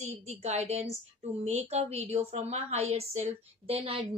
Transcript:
The guidance to make a video from my higher self, then I